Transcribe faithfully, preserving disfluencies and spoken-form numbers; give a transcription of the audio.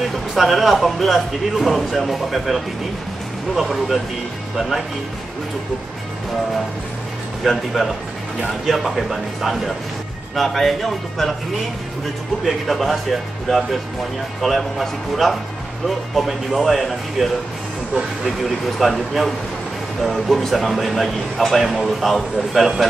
Itu standarnya delapan belas. Jadi lu kalau misalnya mau pakai velg ini, lu nggak perlu ganti ban lagi, lu cukup uh, ganti velgnya aja pakai ban yang standar. Nah, kayaknya untuk velg ini udah cukup ya kita bahas ya, udah hampir semuanya. Kalau emang masih kurang, lu komen di bawah ya, nanti biar untuk review-review selanjutnya uh, gue bisa nambahin lagi apa yang mau lu tahu dari velg-velg.